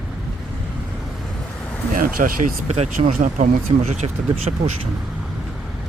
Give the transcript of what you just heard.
Nie wiem, trzeba się iść spytać, czy można pomóc i może cię wtedy przepuszczą.